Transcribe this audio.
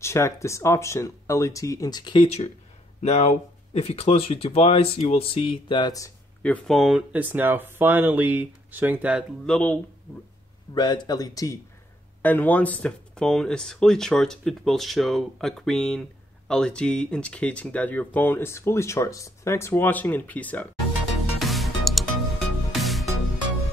Check this option, LED indicator. Now, if you close your device, you will see that your phone is now finally showing that little red LED. And once the phone is fully charged, it will show a green LED indicating that your phone is fully charged. Thanks for watching and peace out.